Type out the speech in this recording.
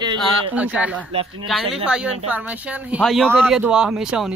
इंशाल्लाह। Kindly for your information, भाइयों के लिए दुआ हमेशा होनी।